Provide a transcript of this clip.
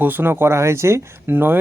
ঘোষণা করা হয়েছে 9।